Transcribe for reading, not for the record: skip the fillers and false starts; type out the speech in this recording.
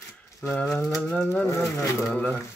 La la la la la la la la.